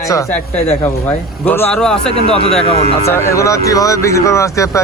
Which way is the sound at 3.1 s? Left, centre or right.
Centre.